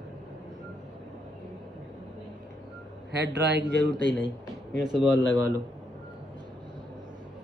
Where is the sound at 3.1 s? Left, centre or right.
Right.